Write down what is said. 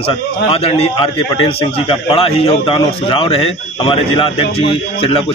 आदरणीय RK Patel Singh ji का बड़ा ही योगदान और सुझाव रहे। हमारे जिला अध्यक्ष जी श्री लघु।